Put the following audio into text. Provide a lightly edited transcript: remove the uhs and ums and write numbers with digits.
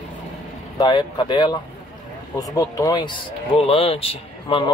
Da época dela. Os botões, volante,